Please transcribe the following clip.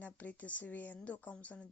ಪ್ರೀತಿಸುವೆ ಎಂದು ಕಂಸನು.